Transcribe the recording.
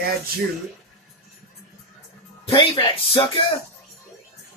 Jude. Payback, sucker!